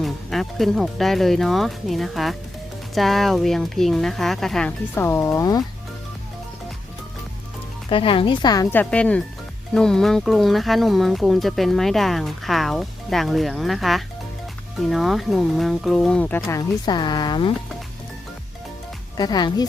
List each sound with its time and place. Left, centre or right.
0.0 s speech: centre
7.9 s speech: left
19.1 s speech: centre